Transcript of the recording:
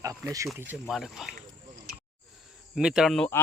आपल्या शेतीचे मालक व्हा. मित्रांनो.